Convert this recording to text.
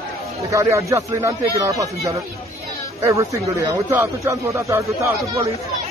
Because they are jostling and taking our passengers every single day. And we talk to transport authorities, we talk to police.